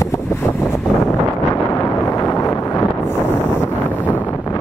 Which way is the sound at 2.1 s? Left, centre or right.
Left.